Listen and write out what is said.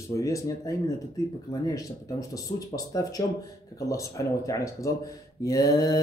Свой вес, нет, а именно это ты поклоняешься, потому что суть поста в чем? Как Аллах سبحانه وتعالى сказал: «يا.